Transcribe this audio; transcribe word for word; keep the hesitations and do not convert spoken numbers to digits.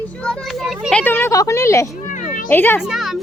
এই তোমরা কখন এলে? এই জাস্ট।